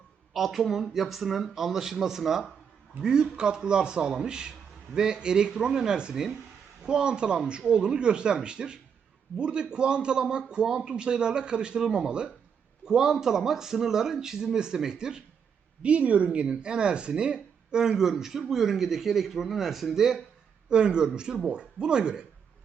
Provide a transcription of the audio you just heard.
Atomun yapısının anlaşılmasına büyük katkılar sağlamış ve elektron enerjisinin kuantalanmış olduğunu göstermiştir. Burada kuantalamak kuantum sayılarla karıştırılmamalı. Kuantalamak sınırların çizilmesi demektir. Bir yörüngenin enerjisini öngörmüştür. Bu yörüngedeki elektronun enerjisini de öngörmüştür Bohr. Buna göre.